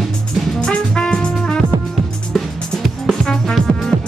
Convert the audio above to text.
(no speech)